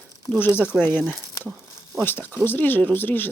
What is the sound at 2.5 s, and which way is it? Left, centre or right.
Speech, left.